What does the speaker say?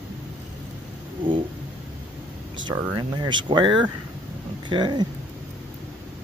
Ooh. Start her in there square. Okay.